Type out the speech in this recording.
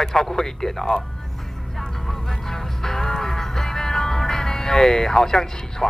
超过一点了啊。哎，好像起床。